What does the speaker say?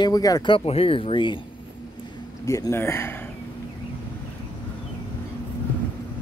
Yeah, we got a couple here red getting there.